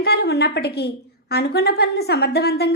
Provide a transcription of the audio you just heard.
ఉన్నప్పటికీ అనుకున్న పనులు సమర్థవంతంగా.